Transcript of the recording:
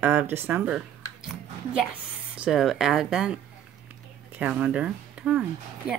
Of December. Yes. So, Advent calendar time.